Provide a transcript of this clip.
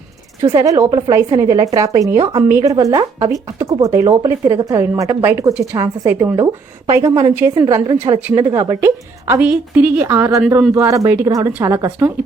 చూసారా లోపల ఫ్లైస్ అనేది ఎలా ట్రాప్ అయినాయో? ఆ మీగడ వల్ల అవి అతుక్కుపోతాయి, లోపలే తిరుగుతాయి అనమాట. బయటకు వచ్చే ఛాన్సెస్ అయితే ఉండవు. పైగా మనం చేసిన రంధ్రం చాలా చిన్నది కాబట్టి అవి తిరిగి ఆ రంధ్రం ద్వారా బయటికి రావడం చాలా కష్టం.